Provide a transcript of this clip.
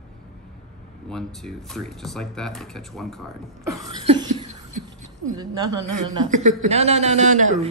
1, 2, 3. Just like that, they catch one card. No, no, no, no, no. No, no, no, no, no.